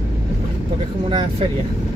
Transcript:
Porque es como una feria.